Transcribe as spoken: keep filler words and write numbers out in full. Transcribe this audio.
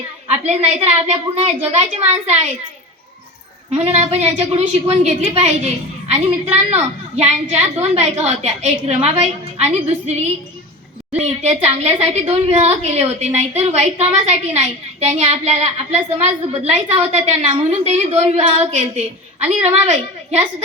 आपले नाही तर आपल्या पूर्ण जगाची माणसं आहेत, म्हणून आपण यांच्याकडून शिकवण घेतली पाहिजे. आणि मित्रांनो, यांच्या दोन बायका होत्या, एक रमाबाई आणि दुसरी. ते चांगल्यासाठी दोन विवाह केले होते, नाहीतर वाईट कामासाठी नाही. त्यांनी आपल्याला आपला समाज बदलायचा होता त्यांना, म्हणून त्यांनी दोन विवाह केले. आणि रमाबाई ह्या सुद्धा.